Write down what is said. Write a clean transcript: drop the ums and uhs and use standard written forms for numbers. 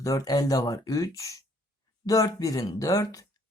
4 elde var 3. 4 1'in 4.